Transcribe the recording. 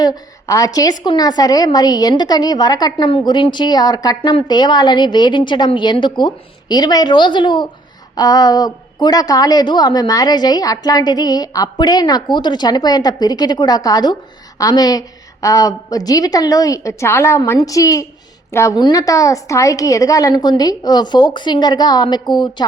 చేసుకున్నా సరే మరి ఎందుకని వరకట్నం గురించి ఆ కట్నం తేవాలని వేధించడం ఎందుకు? 20 రోజులు కూడా కాలేదు ఆమె మ్యారేజ్ అయ్యి, అట్లాంటిది అప్పుడే నా కూతురు చనిపోయేంత పిరికిది కూడా కాదు. ఆమె జీవితంలో చాలా మంచి ఉన్నత స్థాయికి ఎదగాలనుకుంది. ఫోక్ సింగర్గా ఆమెకు.